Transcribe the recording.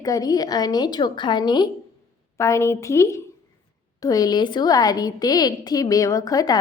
કરી અને ચોખાને પાણીથી ધોઈ લેશું. આ રીતે 1થી 2 વખત.